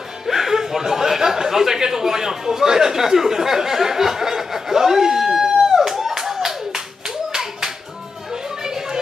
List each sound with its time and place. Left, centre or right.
0.3 s speech: centre
5.8 s clapping: centre
8.6 s music: centre